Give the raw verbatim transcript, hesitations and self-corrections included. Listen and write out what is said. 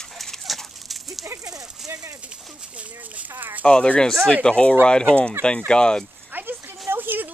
They're gonna, they're gonna be pooped when they're in the car. Oh, they're gonna sleep the whole ride home, thank God. I just didn't know he